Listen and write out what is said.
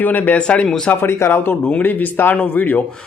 બેસાડી મુસાફરી કરાવતો ડુંગળી વિસ્તારનો વિડીયો.